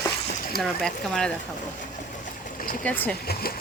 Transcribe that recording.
দাঁড়াও back camera দেখাবো, ঠিক আছে?